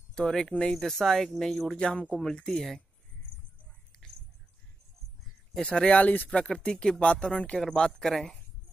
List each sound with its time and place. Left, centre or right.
0.1 s speech: centre
5.6 s speech: centre
6.6 s speech: centre